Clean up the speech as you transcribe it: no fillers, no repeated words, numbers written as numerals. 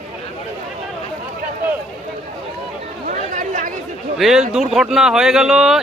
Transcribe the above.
Rail দুর্ঘটনা হয়ে গেল।